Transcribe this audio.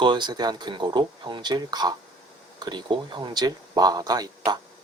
이것에 대한 근거로 형질가 그리고 형질마가 있다.